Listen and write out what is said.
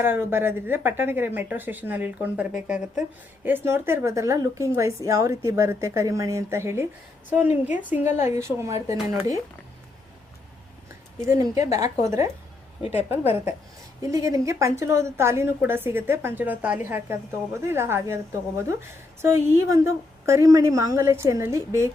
ಯಾರು ಬರೋದಿದ್ರೆ ಪಟ್ಟಣಗೆರೆ ಮೆಟ್ರೋ ಸ್ಟೇಷನಲ್ಲಿ ಇಳ್ಕೊಂಡು ಬರಬೇಕಾಗುತ್ತೆ. ಎಸ್, ನೋಡ್ತಾ ಇರ್ಬೋದಲ್ಲ, ಲುಕಿಂಗ್ ವೈಸ್ ಯಾವ ರೀತಿ ಬರುತ್ತೆ ಕರಿಮಣಿ ಅಂತ ಹೇಳಿ. ಸೊ ನಿಮಗೆ ಸಿಂಗಲ್ ಆಗಿ ಶೋ ಮಾಡ್ತೇನೆ ನೋಡಿ. ಇದು ನಿಮಗೆ ಬ್ಯಾಕ್ ಹೋದರೆ ಈ ಟೈಪಲ್ಲಿ ಬರುತ್ತೆ. ಇಲ್ಲಿಗೆ ನಿಮಗೆ ಪಂಚಲೋಹದ ತಾಲಿನೂ ಕೂಡ ಸಿಗುತ್ತೆ. ಪಂಚಲೋಹ ತಾಲಿ ಹಾಕಿ ಅದು ತೊಗೋಬೋದು, ಇಲ್ಲ ಹಾಗೆ ಅದು ತೊಗೋಬೋದು. ಸೊ ಈ ಒಂದು ಕರಿಮಣಿ ಮಾಂಗಲ್ಯ ಚೈನಲ್ಲಿ ಬೇಕು.